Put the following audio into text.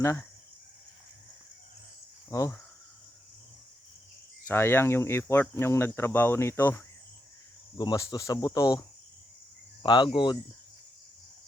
Na. Oh. Sayang yung effort yung nagtrabaho nito. Gumastos sa buto, pagod.